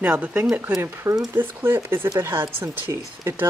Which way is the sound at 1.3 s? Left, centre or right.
Right.